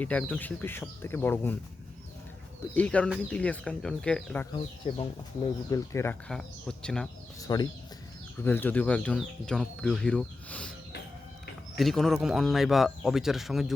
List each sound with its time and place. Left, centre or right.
0.0 s speech: centre
2.7 s speech: centre
4.5 s speech: left
5.9 s speech: centre
7.4 s speech: centre
11.8 s speech: centre